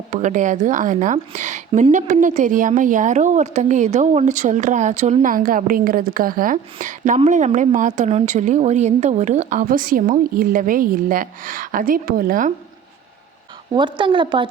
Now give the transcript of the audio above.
தப்பு கிடையாது. ஆனால் முன்ன பின்ன தெரியாமல் யாரோ ஒருத்தங்க ஏதோ ஒன்று சொன்னாங்க அப்படிங்கிறதுக்காக நம்மளே நம்மளே மாற்றணும்னு சொல்லி எந்த ஒரு அவசியமும் இல்லவே இல்லை. அதே போல் ஒருத்தங்களை.